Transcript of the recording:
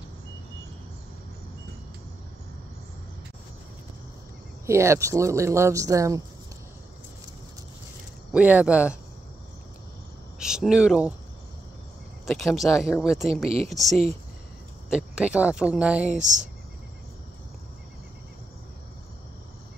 He absolutely loves them. We have a schnoodle that comes out here with him, but you can see they pick off real nice.